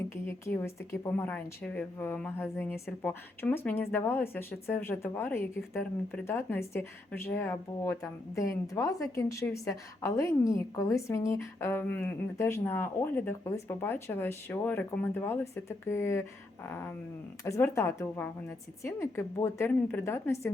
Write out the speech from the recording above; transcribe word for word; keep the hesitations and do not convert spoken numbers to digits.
Які ось такі помаранчеві в магазині Сільпо. Чомусь мені здавалося, що це вже товари, яких термін придатності вже або там день-два закінчився, але ні, колись мені ем, теж на оглядах колись побачила, що рекомендували все-таки ем, звертати увагу на ці цінники, бо термін придатності.